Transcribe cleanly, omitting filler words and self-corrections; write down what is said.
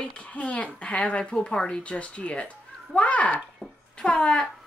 We can't have a pool party just yet. Why? Twilight.